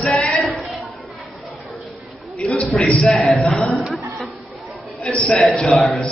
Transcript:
Sad? He looks pretty sad, huh? That's sad, Jairus.